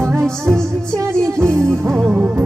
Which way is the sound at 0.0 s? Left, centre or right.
Right.